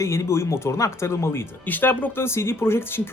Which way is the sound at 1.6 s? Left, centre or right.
Left.